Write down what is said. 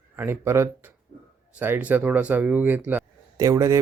आणि परत साईडचा थोडासा व्ह्यू घेतला. तेवढ्यात हे.